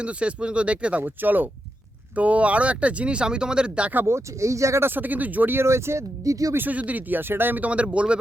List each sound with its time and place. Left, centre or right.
0.0 s speech: right
1.0 s speech: right
4.0 s speech: right
4.8 s speech: right
5.5 s speech: right
6.6 s speech: right
7.6 s speech: right